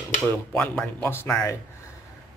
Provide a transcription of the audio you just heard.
អំពើបំពាន់បាញ់បោះស្នេហ៍។